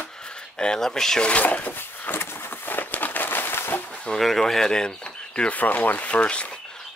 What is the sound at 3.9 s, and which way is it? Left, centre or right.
Speech, centre.